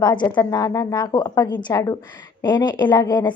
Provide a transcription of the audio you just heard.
బాధ్యత నాన్న నాకు అప్పగించాడు. నేనే ఎలాగైనా.